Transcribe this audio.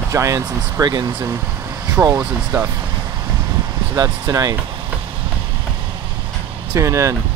Giants and spriggans and trolls and stuff. So that's tonight. Tune in.